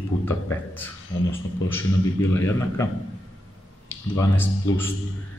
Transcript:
Puta 5, odnosno površina bi bila jednaka 12 plus.